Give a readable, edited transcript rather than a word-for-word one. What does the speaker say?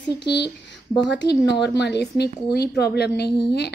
कि बहुत ही नॉर्मल, इसमें कोई प्रॉब्लम नहीं है।